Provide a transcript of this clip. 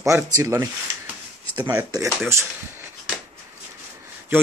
Partsilla, niin sitten mä ajattelin, että jos